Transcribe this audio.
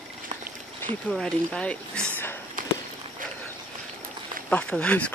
People riding bikes. Buffaloes.